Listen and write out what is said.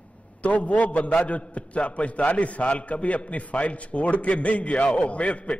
तो वो बंदा जो 45 साल कभी अपनी फाइल छोड़ के नहीं गया हो मेज पे।